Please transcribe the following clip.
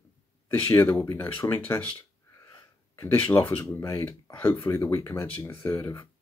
This year there will be no swimming test. Conditional offers will be made hopefully the week commencing the 3rd of